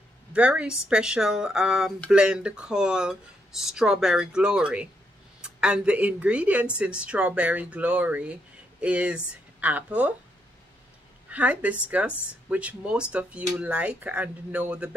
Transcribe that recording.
Very special blend called Strawberry Glory. And the ingredients in Strawberry Glory is apple, hibiscus, which most of you like and know the